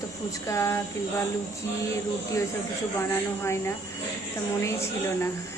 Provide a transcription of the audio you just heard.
তো ফুচকা কিংবা লুচি রুটি ওইসব কিছু বানানো হয় না, তা মনেই ছিল না।